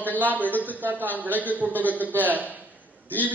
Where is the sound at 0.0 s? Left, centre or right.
Right.